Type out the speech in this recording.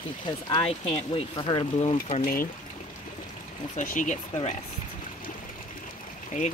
Because I can't wait for her to bloom for me. And so she gets the rest. There you